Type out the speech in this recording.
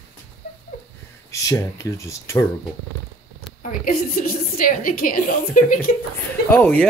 Shaq, you're just terrible. Are we going to just stare at the candles? Are we gonna Oh, yeah.